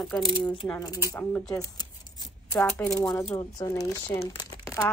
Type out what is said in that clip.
Not gonna use none of these. I'm gonna just drop it in one of those donation boxes.